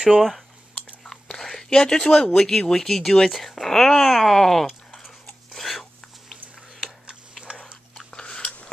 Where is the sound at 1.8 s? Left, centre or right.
Centre.